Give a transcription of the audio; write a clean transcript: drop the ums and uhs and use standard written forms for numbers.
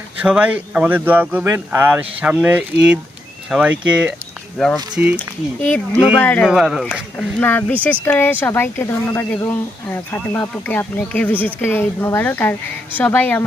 সবাই আমাদের দোয়া করবেন। আর সামনে ঈদ, সবাইকে জানাচ্ছি কি? ঈদ মোবারক। মোবারক। বিশেষ করে সবাইকে ধন্যবাদ এবং ফাতেমা আপুকে, আপনাকে বিশেষ করে ঈদ মোবারক। আর সবাই।